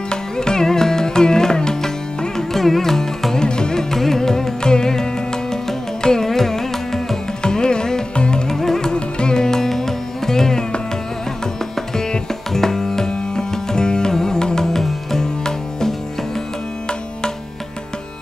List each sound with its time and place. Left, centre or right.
0.1 s music: left
2.3 s carnatic music: centre
3.3 s music: left
3.9 s carnatic music: centre
7.4 s music: left
8.5 s music: centre
8.9 s music: left
12.0 s music: centre
14.7 s music: centre